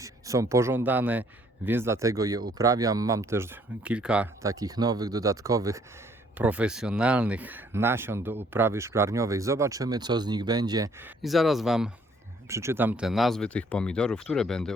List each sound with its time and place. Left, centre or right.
0.0 s speech: centre
11.2 s speech: centre